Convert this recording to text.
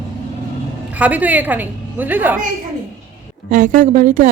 খাবি তুই এখানেই, বুঝলি তো? এক এক বাড়িতে।